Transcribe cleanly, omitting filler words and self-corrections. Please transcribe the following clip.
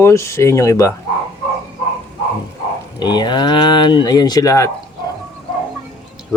Ayan yung iba. Ayan. Ayan sila lahat.